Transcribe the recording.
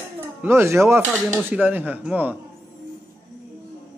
Lo, Jehovah fak ding lo si la ni ha, maw.